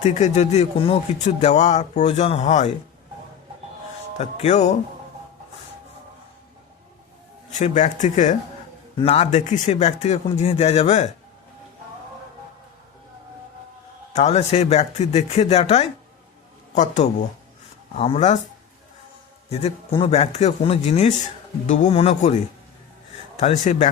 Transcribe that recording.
ব্যক্তিকে যদি কোনো কিছু দেওয়ার প্রয়োজন হয়, তা কেউ সেই ব্যক্তিকে না দেখি সেই ব্যক্তিকে কোনো জিনিস দেওয়া যাবে? তাহলে সেই ব্যক্তি দেখিয়ে দেওয়াটাই কর্তব্য। আমরা যদি কোনো ব্যক্তিকে কোনো জিনিস দেবো মনে করি, তাহলে সেই।